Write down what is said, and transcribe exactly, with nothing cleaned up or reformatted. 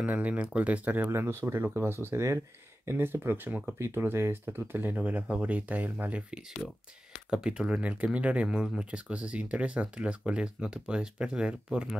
Canal en el cual te estaré hablando sobre lo que va a suceder en este próximo capítulo de esta tu telenovela favorita, El Maleficio. Capítulo en el que miraremos muchas cosas interesantes, las cuales no te puedes perder por nada.